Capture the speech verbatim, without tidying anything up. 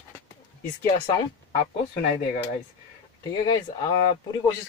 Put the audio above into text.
इसकी साउंड आपको सुनाई देगा गाइस। ठीक है गाइस, पूरी कोशिश।